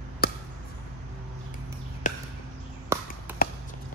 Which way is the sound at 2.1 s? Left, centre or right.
Left.